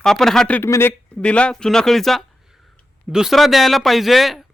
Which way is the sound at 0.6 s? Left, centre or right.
Left.